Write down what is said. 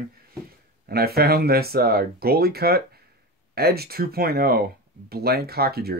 And I found this GoalieCut Edge 2.0 blank hockey jersey.